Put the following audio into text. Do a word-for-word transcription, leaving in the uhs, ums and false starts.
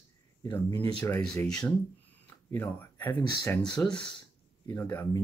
You know, miniaturization, you know, having sensors, you know, that are